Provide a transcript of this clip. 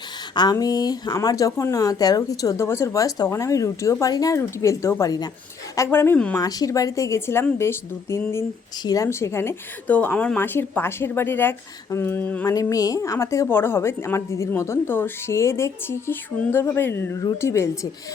আমার যখন 13 কি 14 বছর বয়স, তখন আমি রুটিও পারি না, রুটি বেলতেও পারি না। একবার আমি মাসির বাড়িতে গেছিলাম, বেশ 2-3 দিন ছিলাম সেখানে। তো আমার মাসির পাশের বাড়ির এক মানে মেয়ে, আমার থেকে বড় হবে, আমার দিদির মতন, তো সে দেখছি কি সুন্দরভাবে রুটি বেলছে।